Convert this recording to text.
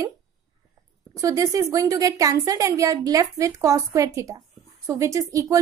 So this is going to get cancelled and we are left with cos square theta. So which is equal